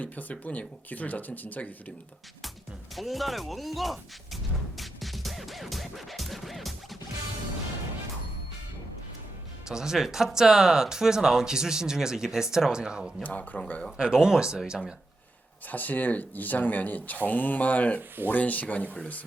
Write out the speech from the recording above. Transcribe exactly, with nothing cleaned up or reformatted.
입혔을 뿐이고 기술 자체는 진짜 기술입니다. 공단의 원고. 저 사실 타짜 투에서 나온 기술신 중에서 이게 베스트라고 생각하거든요. 아, 그런가요? 네, 너무 멋있어요, 이 장면. 사실 이 장면이 정말 오랜 시간이 걸렸습니다.